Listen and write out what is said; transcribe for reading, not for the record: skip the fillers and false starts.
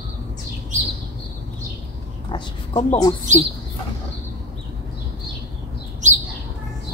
Acho que ficou bom assim.